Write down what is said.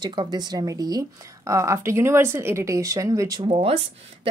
Of this remedy after universal irritation, which was the